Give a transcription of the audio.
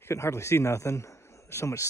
You couldn't hardly see nothing. There's so much